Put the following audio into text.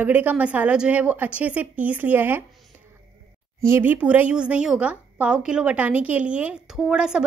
रगड़े का मसाला जो है वो अच्छे से पीस लिया है। ये भी पूरा यूज़ नहीं होगा। पाव किलो वटाने के लिए थोड़ा सा।